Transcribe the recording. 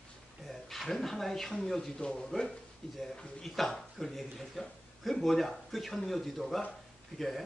다른 하나의 현묘지도를 이제 있다 그걸 얘기를 했죠. 그게 뭐냐? 그 현묘지도가 그게.